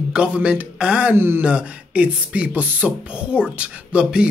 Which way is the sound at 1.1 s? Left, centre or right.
Right.